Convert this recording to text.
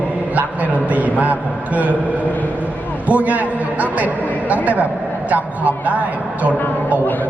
รักในดนตรีมากผมคือ พูดง่ายคือตั้งแต่แบบจำความได้จนโต.